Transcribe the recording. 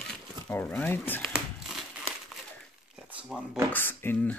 Alright, that's one box in.